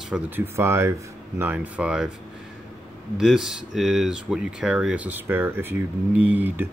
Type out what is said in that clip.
For the 2595, this is what you carry as a spare if you need.